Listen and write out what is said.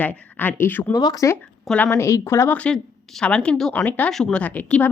আর এই শুকনো বক্সে খোলা, মানে এই খোলা বক্সের সাবান কিন্তু অনেকটা শুকনো থাকে। কীভাবে?